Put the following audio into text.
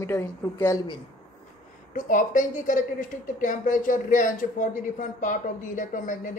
Into Kelvin. To obtain the characteristic temperature range for the different part of the electromagnetic.